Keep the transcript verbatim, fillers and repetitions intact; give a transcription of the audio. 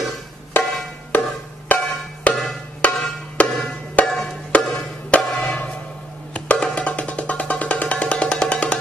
(no speech)